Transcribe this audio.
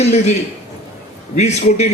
निधी 20 कोटी.